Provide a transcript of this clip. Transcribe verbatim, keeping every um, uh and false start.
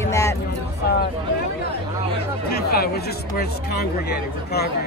That. Uh, we're just we're just congregating. We're congregating.